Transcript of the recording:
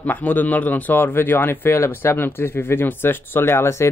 محمود النهارده هنصور فيديو عن الفيلة، بس قبل ما نبتدي في الفيديو متنساش تصلي على سيدنا.